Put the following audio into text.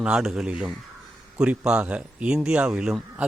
நாடுகளிலும் குறிப்பாக இந்தியாவிலும்.